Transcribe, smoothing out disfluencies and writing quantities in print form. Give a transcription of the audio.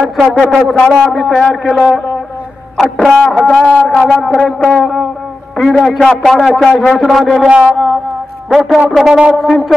मोठं जाळं आम्ही तयार केलं. 18,000 गावांपर्यंत पिण्याच्या पाण्याच्या योजना नेल्या. मोठ्या प्रमाणात सिंचन.